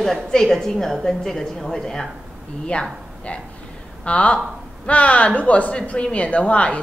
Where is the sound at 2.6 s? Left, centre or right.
Left.